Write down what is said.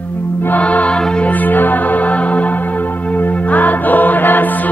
Majestad, adora.